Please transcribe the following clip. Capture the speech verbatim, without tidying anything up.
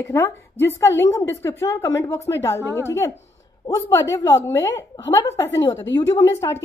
देखना, जिसका लिंक हम डिस्क्रिप्शन और कमेंट बॉक्स में डाल देंगे, ठीक है। उस बर्थडे व्लॉग में हमारे पास पैसे नहीं होते थे, यूट्यूब हमने स्टार्ट किया।